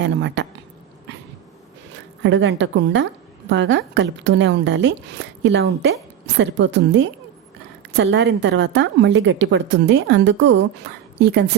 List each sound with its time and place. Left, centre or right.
0.0 s a woman's voice: right
1.9 s a woman's voice: right